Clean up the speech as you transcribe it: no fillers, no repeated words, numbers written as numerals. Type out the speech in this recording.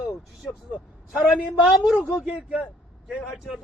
주시옵소서. 사람이 마음으로 그 계획할지라도.